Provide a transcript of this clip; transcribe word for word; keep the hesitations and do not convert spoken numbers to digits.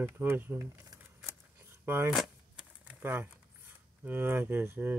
Spine back.